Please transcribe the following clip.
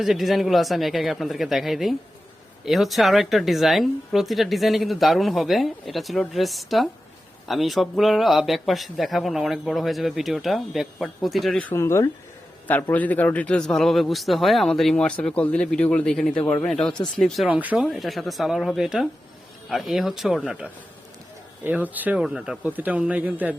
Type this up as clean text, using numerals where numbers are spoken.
যে ডিজাইনগুলো আছে আমি একে একে আপনাদেরকে দেখাই দিই। এ হচ্ছে আরো একটা ডিজাইন, প্রতিটা ডিজাইনে কিন্তু দারুণ হবে। এটা ছিল ড্রেসটা। আমি সবগুলোর ব্যাক পার্ট দেখাবো না, অনেক বড় হয়ে যাবে ভিডিওটা। ব্যাক পার্ট প্রতিটারই সুন্দর। তারপরে যদি কারো ডিটেলস ভালোভাবে বুঝতে হয় আমাদের ইমো হোয়াটসঅ্যাপে কল দিলে ভিডিওগুলো দেখে নিতে পারবেন। এটা হচ্ছে স্লিভসের অংশ, এটার সাথে সালোয়ার হবে এটা। আর এ হচ্ছে ওড়নাটা, এ হচ্ছে ওড়নাটা। প্রতিটা ওড়নাই কিন্তু।